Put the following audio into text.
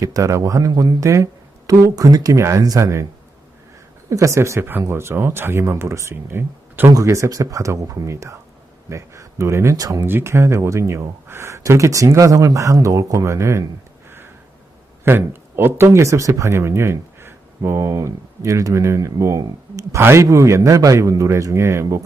있겠다라고 하는 건데 또 그 느낌이 안 사는, 그러니까 셉셉한 거죠. 자기만 부를 수 있는. 전 그게 셉셉하다고 봅니다. 네, 노래는 정직해야 되거든요. 저렇게 진가성을 막 넣을 거면은, 그러니까 어떤 게 셉셉하냐면요, 뭐 예를 들면은 뭐 바이브, 옛날 바이브 노래 중에 뭐.